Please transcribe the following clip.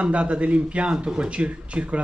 Andata dell'impianto col circolatore.